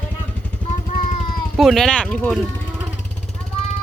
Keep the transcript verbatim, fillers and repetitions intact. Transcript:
ปูนเนื้อน้ำอยู่พุ่น.